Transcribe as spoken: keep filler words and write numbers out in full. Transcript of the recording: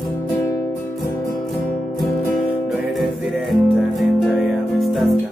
No eres directa, neta, ya me estás cansando.